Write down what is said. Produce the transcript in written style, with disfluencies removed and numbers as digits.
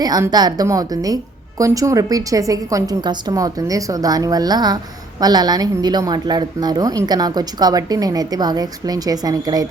అంతా అర్థమవుతుంది. కొంచెం రిపీట్ చేసేకి కొంచెం కష్టం అవుతుంది. సో దానివల్ల వాళ్ళు అలానే హిందీలో మాట్లాడుతున్నారు. ఇంకా నాకు వచ్చు కాబట్టి నేనైతే బాగా ఎక్స్ప్లెయిన్ చేశాను ఇక్కడైతే.